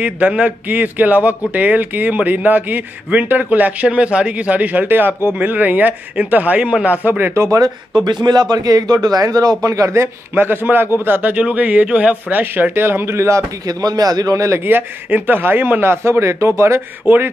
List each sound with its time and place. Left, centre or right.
0.0 s a man's voice: right
8.3 s a man's voice: right
10.3 s a man's voice: right
11.3 s a man's voice: right
13.7 s a man's voice: right
14.6 s a man's voice: right
17.0 s a man's voice: right